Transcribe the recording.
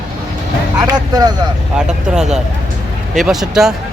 78,000। 78,000। এই পাশেরটা?